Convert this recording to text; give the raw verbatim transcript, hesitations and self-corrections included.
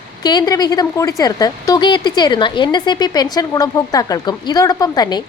കേന്ദ്രവിഹിതം കൂടി ചേർത്ത് തുക എത്തിച്ചേരുന്ന N S A P pension ഗുണഭോക്താക്കൾക്കും ഇതോടൊപ്പം തന്നെ.